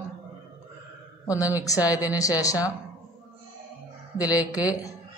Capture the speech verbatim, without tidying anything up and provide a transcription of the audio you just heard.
ഒന്ന് മിക്സായതിന് ശേഷം ഇതിലേക്ക്.